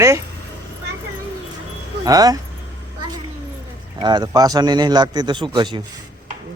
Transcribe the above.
હા હા, તો પાછળની નહીં લાગતી તો શું કરશું?